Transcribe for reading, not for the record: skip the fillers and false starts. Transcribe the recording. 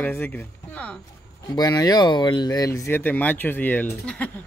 Secret. No. Bueno, yo el 7 machos y el...